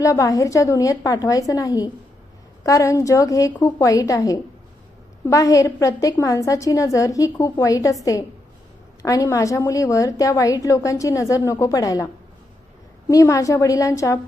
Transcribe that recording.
तुला बाहेरच्या दुनियेत पाठवायचं नाही, कारण जग हे खूप वाईट आहे. बाहेर प्रत्येक माणसाची नजर ही खूप वाईट असते आणि माझ्या मुलीवर त्या वाईट लोकांची नजर नको पडायला. मी माझ्या वडिलांच्या.